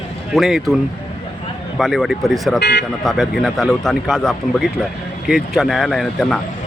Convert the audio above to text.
पुणे इथून बालेवाडी परिसरातून त्यांना ताब्यात घेण्यात आलं होतं आणि काल आपण बघितलं केजच्या न्यायालयानं त्यांना.